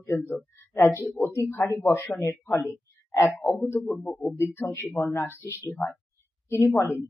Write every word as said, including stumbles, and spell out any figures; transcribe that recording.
পর্যন্ত রাজ্যে অতি ভারী বর্ষণের ফলে এক অভূতপূর্ব ও বিধ্বংসী বন্যার সৃষ্টি হয়। তিনি বলেন।